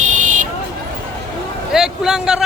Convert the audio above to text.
এই কুলাঙ্গার।